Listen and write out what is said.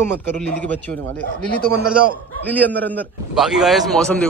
मत करो, लिली के बच्चे होने वाले। लिली तुम अंदर जाओ, लिली अंदर अंदर। बाकी गाइस मौसम देखो।